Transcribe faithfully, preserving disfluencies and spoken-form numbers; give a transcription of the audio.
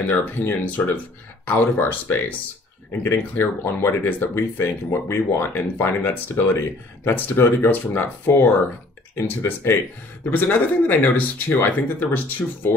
And their opinions sort of out of our space and getting clear on what it is that we think and what we want and finding that stability. That stability goes from that four into this eight. There was another thing that I noticed too. I think that there was two fours.